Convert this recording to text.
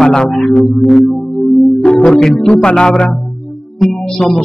palabra, porque en tu palabra somos